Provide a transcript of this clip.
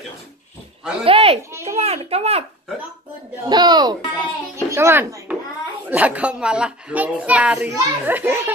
Hey, come on, come up. No. Come on. Lah, kok malah lari.